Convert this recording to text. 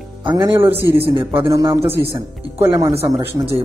അങ്ങനെയുള്ള ഒരു സീരീസിന്റെ 11ാമത്തെ സീസൺ ഇക്കൊല്ലമാണ് സംപ്രേഷണം.